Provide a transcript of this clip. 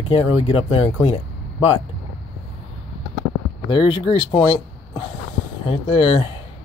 I can't really get up there and clean it. But there's your grease point right there.